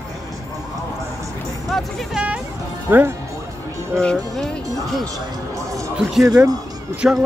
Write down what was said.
Ve Türkiye'den uçakla.